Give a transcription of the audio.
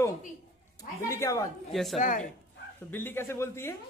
बिल्ली की आवाज। Yes sir. तो बिल्ली कैसे बोलती है?